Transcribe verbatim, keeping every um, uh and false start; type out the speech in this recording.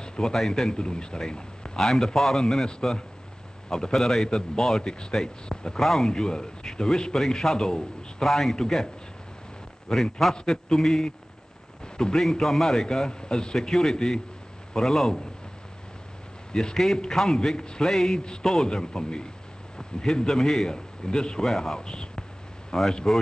What I intend to do, Mister Raymond. I'm the foreign minister of the Federated Baltic States. The crown jewels, the Whispering Shadows trying to get, were entrusted to me to bring to America as security for a loan. The escaped convict Slade stole them from me and hid them here in this warehouse. I suppose.